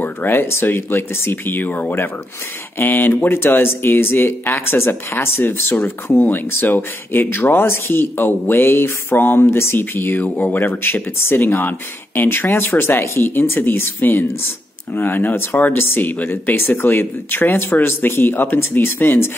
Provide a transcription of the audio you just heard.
Right? So like the CPU or whatever. And what it does is it acts as a passive sort of cooling. So it draws heat away from the CPU or whatever chip it's sitting on and transfers that heat into these fins. I know it's hard to see, but it basically transfers the heat up into these fins.